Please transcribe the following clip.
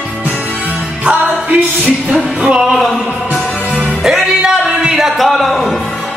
愛したもの絵になる港の。